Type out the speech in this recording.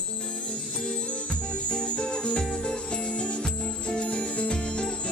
(no speech)